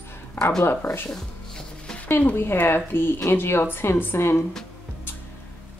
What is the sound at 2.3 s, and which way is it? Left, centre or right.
Speech, left.